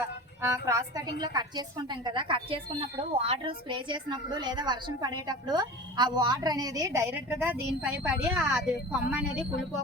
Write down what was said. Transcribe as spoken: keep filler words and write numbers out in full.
Cross cutting లో cut చేసుకుంటాం కదా, కట్ చేసుకున్నప్పుడు వాటర్ స్ప్రే చేసినప్పుడు లేదా వర్షం పడేటప్పుడు ఆ వాటర్ అనేది డైరెక్ట్ గా దీనిపై పడి అది కొమ్మ అనేది కుళ్ళిపో.